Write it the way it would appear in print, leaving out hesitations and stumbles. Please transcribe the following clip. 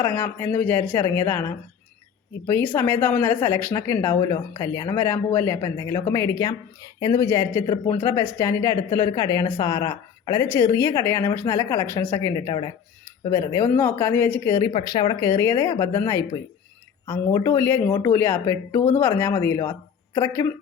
ഇറങ്ങാം എന്ന് വിചാരിച്ചിറങ്ങിയതാണ്. ഇപ്പോൾ ഈ സമയത്താകുമ്പോൾ നല്ല സെലക്ഷനൊക്കെ ഉണ്ടാവുമല്ലോ. കല്യാണം വരാൻ പോവല്ലേ, അപ്പോൾ എന്തെങ്കിലുമൊക്കെ മേടിക്കാം എന്ന് വിചാരിച്ച് തൃപ്പൂണിത്തുറ ബസ് സ്റ്റാൻഡിന്റെ അടുത്തുള്ളൊരു കടയാണ് സാറ. വളരെ ചെറിയ കടയാണ്, പക്ഷെ നല്ല കളക്ഷൻസൊക്കെ ഉണ്ട് കേട്ടോ അവിടെ. അപ്പോൾ വെറുതെ ഒന്ന് നോക്കാമെന്ന് വിചാരിച്ച് കയറി, പക്ഷേ അവിടെ കയറിയതേ അബദ്ധം എന്നായിപ്പോയി. അങ്ങോട്ടും ഇല്ല ഇങ്ങോട്ടും ഇല്ല, പെട്ടു എന്ന് പറഞ്ഞാൽ മതിയല്ലോ, അത്രയ്ക്കും.